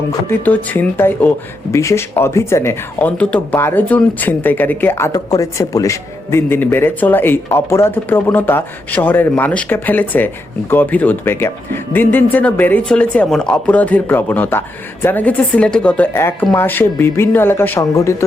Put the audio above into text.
সংঘটিত ছিনতাই ও বিশেষ অভিযানে অন্তত 12 জন ছিনতাইকারীকে আটক করেছে পুলিশ। দিন দিন বেড়ে চলা এই অপরাধ প্রবণতা শহরের মানুষকে ফেলেছে গভীর উদ্বেগে। দিন দিন যেন বেড়েই চলেছে এমন অপরাধের প্রবণতা। জানা গেছে, সিলেটে গত এক মাসে বিভিন্ন এলাকা সংঘটিত।